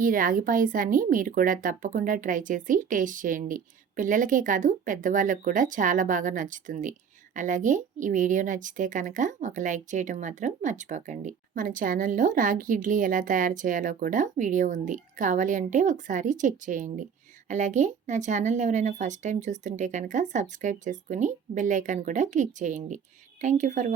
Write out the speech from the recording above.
ఈ రాగి పాయసాన్ని మీరు కూడా తప్పకుండా ట్రై చేసి టేస్ట్ చేయండి. పిల్లలకే కాదు పెద్దవాళ్ళకు కూడా చాలా బాగా నచ్చుతుంది. అలాగే ఈ వీడియో నచ్చితే కనుక ఒక లైక్ చేయడం మాత్రం మర్చిపోకండి. మన ఛానల్లో రాగి ఇడ్లీ ఎలా తయారు చేయాలో కూడా వీడియో ఉంది, కావాలి అంటే ఒకసారి చెక్ చేయండి. అలాగే నా ఛానల్ ఎవరైనా ఫస్ట్ టైం చూస్తుంటే కనుక సబ్స్క్రైబ్ చేసుకుని బెల్ ఐకాన్ కూడా క్లిక్ చేయండి. Thank you for.